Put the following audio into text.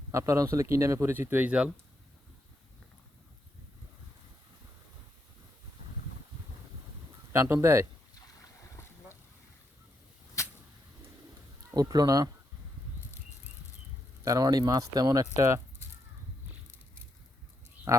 আপনার অঞ্চলে কী নামে পরিচিত এই জাল? টানটন দেয়? উঠলো না, তার মানে মাছ তেমন একটা।